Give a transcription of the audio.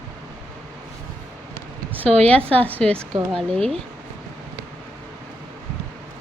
Soya sauce వేసుకోవాలి.